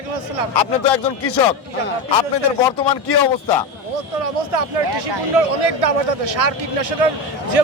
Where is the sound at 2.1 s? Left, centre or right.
Centre.